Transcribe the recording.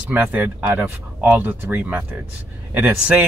Method out of all the three methods. It is safe.